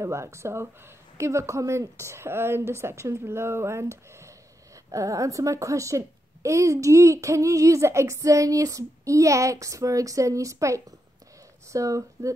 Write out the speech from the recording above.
Work. So give a comment in the sections below and answer my question: can you use the Xerneas EX for Xerneas Sprite? So.